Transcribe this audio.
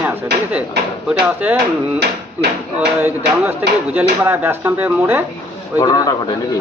আছে, ঠিক আছে। ওইটা আছে ওই দেওয়ানগঞ্জ থেকে ভুজালিপাড়া ব্যাস ক্যাম্পের মোড়ে ওই ঘটনাটা ঘটে নাকি?